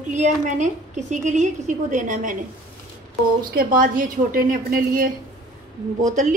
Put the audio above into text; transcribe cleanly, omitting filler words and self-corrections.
लिया है मैंने किसी के लिए, किसी को देना है मैंने। तो उसके बाद ये छोटे ने अपने लिए बोतल।